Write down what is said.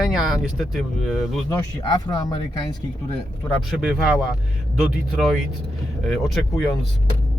Niestety ludności afroamerykańskiej, która przybywała do Detroit, oczekując